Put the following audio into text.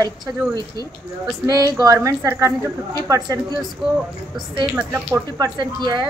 परीक्षा जो हुई थी उसमें गवर्नमेंट सरकार ने जो 50% थी उसको उससे मतलब 40% किया है।